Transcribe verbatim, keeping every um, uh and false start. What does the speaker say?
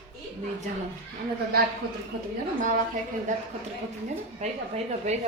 નહીં ચાલો, અમે તો દાંત ખોતરી ખોતરી ને માવા ખાઈ ખાઈ દાંત ખોતરી ખોતરી ને ભૈગા ભૈગા ભૈગા.